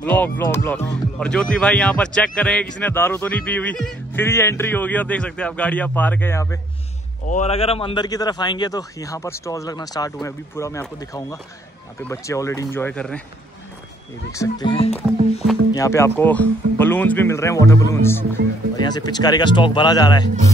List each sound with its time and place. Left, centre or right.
0.0 s speech: centre
7.2 s speech: left; by 13.2 s centre
14.3 s speech: centre
15.7 s speech: centre